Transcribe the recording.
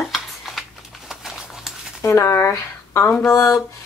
In our envelope.